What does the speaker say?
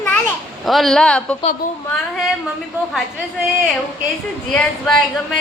ઓલા પપ્પા બહુ મારે હે, મમ્મી બહુ હાચવે છે એવું કહે છે જીયાસભાઈ ગમે.